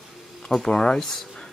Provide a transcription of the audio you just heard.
Open rice.